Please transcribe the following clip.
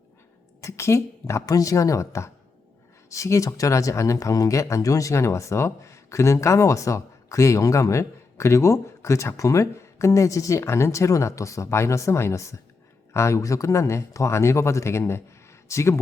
특히 나쁜 시간에 왔다. 시기 적절하지 않은 방문객, 안 좋은 시간에 왔어. 그는 까먹었어. 그의 영감을. 그리고 그 작품을 끝내지지 않은 채로 놔뒀어. 마이너스 마이너스. 아, 여기서 끝났네. 더 안 읽어봐도 되겠네. 지금.